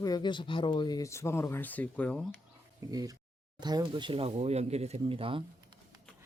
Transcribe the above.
여기서 바로 이 주방으로 갈 수 있고요. 이게 다용도실하고 연결이 됩니다.